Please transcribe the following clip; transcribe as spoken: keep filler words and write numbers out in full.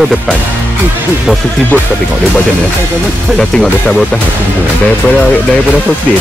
Depan. Posisi boat kau tengok dia buat macam mana. Kau tengok dia sabotage aku punya. Daripada daripada first day.